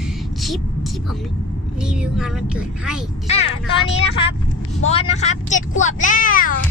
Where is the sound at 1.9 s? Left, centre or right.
Centre.